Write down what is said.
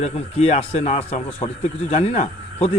এরকম কে আসছে না আসছে আমরা সঠিক তো কিছু জানি না। হতে।